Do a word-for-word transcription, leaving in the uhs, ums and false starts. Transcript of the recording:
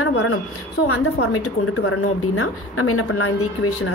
வரணும். ஸோ அந்த ஃபார்மேட்டு கொண்டுட்டு வரணும் அப்படின்னா நம்ம என்ன பண்ணலாம்? இந்த ஈக்குவேஷன்.